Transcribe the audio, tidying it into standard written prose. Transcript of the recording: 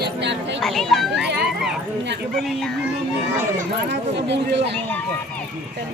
એ બધી.